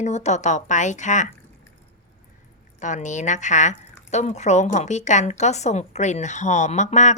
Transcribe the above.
นูต่อๆไปค่ะ ตอนนี้นะคะ ต้มโคล้งของพี่กันก็ส่งกลิ่นหอมมากๆ